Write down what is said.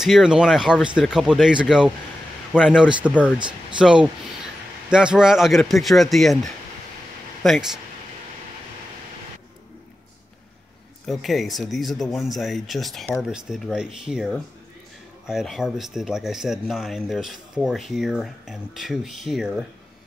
Here, and the one I harvested a couple of days ago when I noticed the birds. So that's where we're at. I'll get a picture at the end. Thanks. Okay, so these are the ones I just harvested right here. I had harvested, like I said, 9. There's 4 here and 2 here.